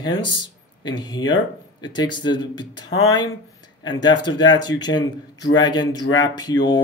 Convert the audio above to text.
Behance in here. It takes a little bit time, and after that you can drag and drop your